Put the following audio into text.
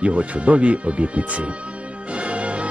Його чудові обітниці.